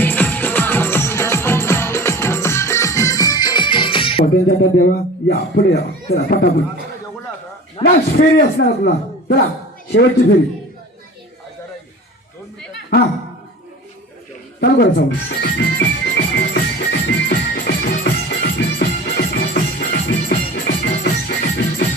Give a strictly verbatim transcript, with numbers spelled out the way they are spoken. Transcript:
त्यांच्या हातात द्यावा. या पुढे या, चला पटापट. लास्ट फेरी असणार तुला. चला, शेवटची फेरी. हा, चालू करा साऊंड.